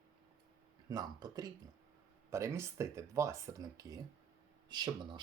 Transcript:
Нам потрібно перемістити два сірники, щоб наш